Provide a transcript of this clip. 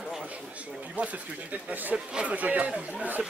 Et puis moi, c'est ce que je dis. Moi, je regarde toujours.